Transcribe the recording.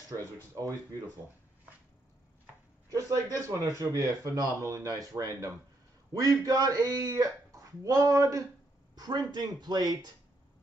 Extras, which is always beautiful. Just like this one, which will be a phenomenally nice random. We've got a quad printing plate.